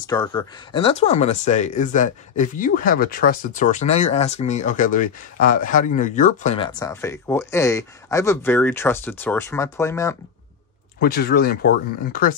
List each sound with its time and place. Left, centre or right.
0.0 s speech: centre
11.0 s speech: left